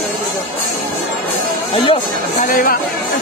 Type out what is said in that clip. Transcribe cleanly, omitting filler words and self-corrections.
അയ്യോ.